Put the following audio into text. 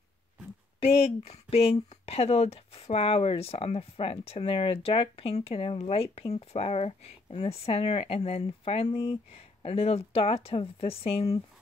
Big, big petaled flowers on the front, and they're a dark pink and a light pink flower in the center, and then finally a little dot of the same